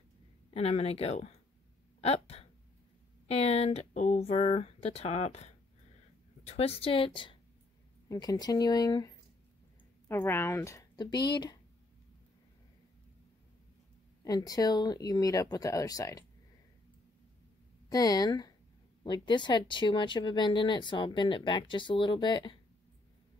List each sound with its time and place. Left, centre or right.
0.5 s speech: left
2.0 s a sound: left
3.3 s a woman's voice: left
14.2 s speech: centre
17.8 s speech: centre